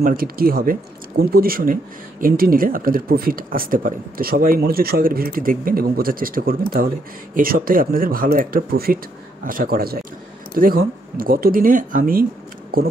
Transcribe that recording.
Market কী হবে, কোন পজিশনে এন্ট্রি নিলে আপনাদের প্রফিট আসতে পারে। তো সবাই মনোযোগ সহকারে ভিডিওটি দেখবেন এবং বোঝার চেষ্টা করবেন, তাহলে এই সপ্তাহে আপনাদের ভালো একটা প্রফিট আশা করা যায়। তো দেখুন, গত দিনে আমি কোনো